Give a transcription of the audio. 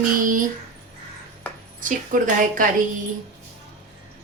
చిక్కుడుకాయ కర్రీ.